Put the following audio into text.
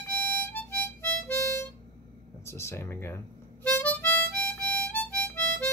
That's the same again.